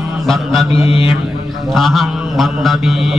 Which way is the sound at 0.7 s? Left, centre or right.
Left.